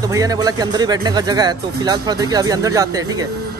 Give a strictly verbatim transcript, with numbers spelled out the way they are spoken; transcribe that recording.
तो भैया ने बोला कि अंदर ही बैठने का जगह है, तो फिलहाल थोड़ा देर के अभी अंदर जाते हैं, ठीक है।